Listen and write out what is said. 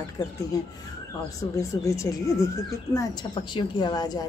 करती हैं। और सुबह सुबह चलिए देखिए कितना अच्छा पक्षियों की आवाज़ आ।